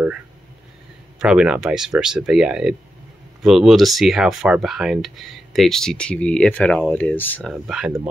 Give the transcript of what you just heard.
Probably not vice versa, but yeah, we'll just see how far behind the HDTV, if at all it is, behind the